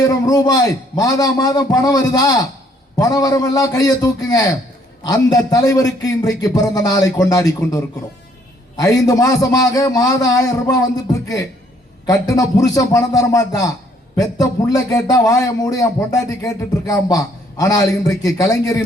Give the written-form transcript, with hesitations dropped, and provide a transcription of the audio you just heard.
ரூபாய் மாதா மாதம் பணம் வருதா? பணம் வரவெல்லாம் கையை தூக்குங்க. அந்த தலைவருக்கு இன்றைக்கு பிறந்த நாளை கொண்டாடி கொண்டிருக்கிறோம். 5 மாசமாக மாதம் 1000 ரூபாய் வந்துட்டு இருக்கு. கட்டுன புருஷன் பணம் தர மாட்டான். பெத்த புள்ள கேட்டா வாய மூடி என் பொண்டாட்டி கேட்டுட்டு இருக்காம்பா. ஆனால் இன்றைக்கு கலைஞரின்